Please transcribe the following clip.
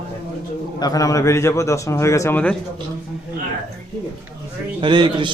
এখন আমরা বেরিয়ে যাব, দর্শন হয়ে গেছে আমাদের। হরে কৃষ্ণ।